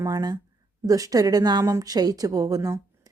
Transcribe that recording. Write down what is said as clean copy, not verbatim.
ദുഷ്ടരുടെ നാമം ക്ഷയിച്ചു പോകുന്നു.